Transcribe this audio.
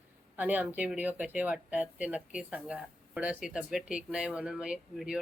आणि आमचे व्हिडिओ कसे वाटतात ते नक्की सांगा. थोडीशी तब्येत ठीक नाही म्हणून मी व्हिडिओ.